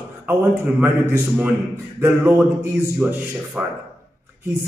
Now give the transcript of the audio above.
I want to remind you this morning, the Lord is your shepherd. He